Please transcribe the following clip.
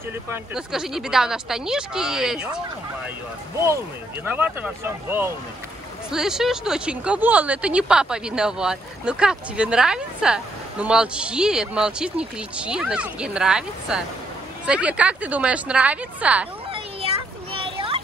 Ну скажи, не беда, у нас штанишки есть. Ё-моё, волны, виноваты во всем волны. Слышишь, доченька, волны, это не папа виноват. Ну как, тебе нравится? Ну молчит, молчит, не кричи, значит, ей нравится. София, как ты думаешь, нравится? Думаю, я.